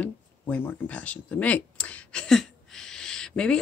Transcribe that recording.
Way more compassionate than me. Maybe.